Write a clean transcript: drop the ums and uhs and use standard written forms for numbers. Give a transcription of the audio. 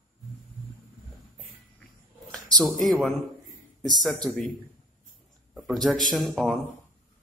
So A1 is said to be a projection on